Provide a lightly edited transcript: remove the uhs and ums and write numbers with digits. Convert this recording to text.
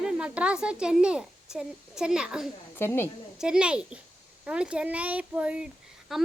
മദ്രാസോ ചെന്നൈ. ചെന്നൈ. ചെന്നൈ. നമ്മൾ ചെന്നൈ പോയി.